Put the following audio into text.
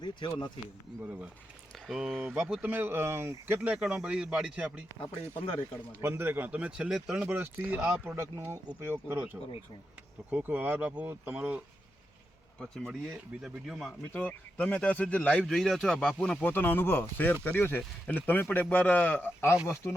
થયો નથી. બરોબર. તો બાપુ, તમે કેટલા એકડમાં બધી બાડી છે આપણી? આપણી 15 એકડમાં છે. 15 એકડ. તમે છેલ્લે 3 વર્ષથી આ પ્રોડક્ટનો ઉપયોગ કરો છો? કરું છું. તો ખૂબ ખૂબ આભાર બાપુ તમારો. પછી મળીએ બીજા વિડીયોમાં. મિત્રો, તમે ત્યાં સુધી જે લાઈવ જોઈ રહ્યા છો, આ બાપુના પોતાનો અનુભવ શેર કર્યો છે, એટલે તમે પણ એકવાર આ વસ્તુનો.